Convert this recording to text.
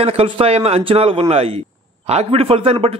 కలుస్తాయన్న అంచనాలు ఉన్నాయి. ఆకివీడు ఫలితాన్ని బట్టి.